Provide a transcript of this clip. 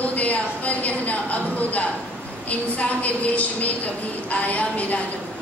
हो गया पर यह न अब होगा, इंसान के भेष में कभी आया मेरा रब।